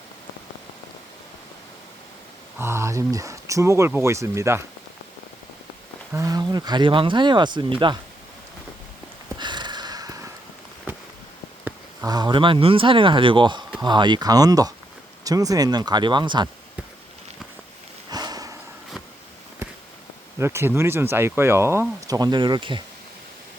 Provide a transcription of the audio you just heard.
아, 지금 주목을 보고 있습니다. 아, 오늘 가리왕산에 왔습니다. 아, 오랜만에 눈산행을 하려고 이 강원도 정선에 있는 가리왕산. 이렇게 눈이 좀 쌓이고요. 조금 전에 이렇게.